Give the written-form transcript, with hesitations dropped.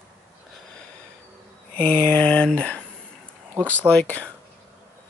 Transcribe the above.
And looks like